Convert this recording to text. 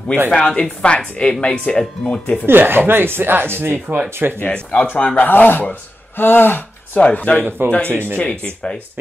We found, in fact, it makes it a more difficult. Yeah, it makes it actually quite tricky. Yeah, I'll try and wrap up for us. So, don't use chili toothpaste.